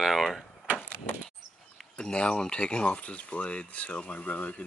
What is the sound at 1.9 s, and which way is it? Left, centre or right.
Speech, left.